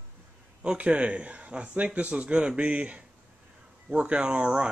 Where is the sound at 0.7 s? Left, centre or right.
Right.